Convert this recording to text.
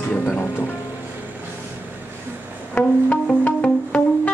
Il n'y a pas longtemps.